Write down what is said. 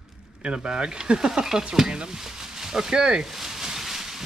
In a bag. That's random. Okay.